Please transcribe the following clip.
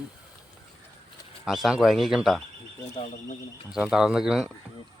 ആശാൻ കുഴങ്ങിക്കണ്ടാ, ആശാൻ തളർന്നിക്കണ്.